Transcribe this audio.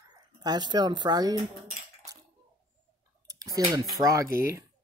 I was feeling froggy. Feeling froggy.